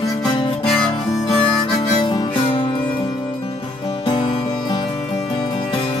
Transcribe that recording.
(no speech)